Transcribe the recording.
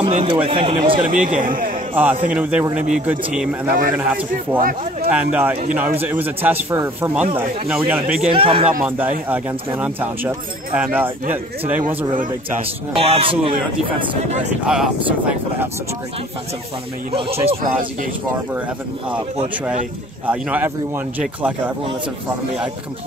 Coming into it thinking it was going to be a game, thinking they were going to be a good team and that we were going to have to perform. And, you know, it was a test for Monday. You know, we got a big game coming up Monday against Manheim Township. And, yeah, today was a really big test. Oh, absolutely. Our defense has been great. I'm so thankful to have such a great defense in front of me. You know, Chase Perazzi, Gage Barber, Evan Portray, you know, everyone, Jake Klecko, everyone that's in front of me. I completely